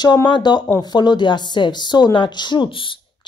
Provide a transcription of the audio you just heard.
Chioma don unfollow theirself. So na truth.